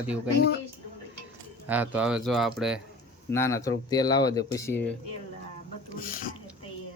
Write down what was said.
એવું કંઈ નહીં. હા, તો હવે જો આપણે ના ના થોડુંક તેલ આવે દે પછી. તેલ બધું.